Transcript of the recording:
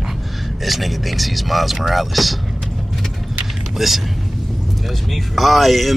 This nigga thinks he's Miles Morales. Listen. That's me for I am.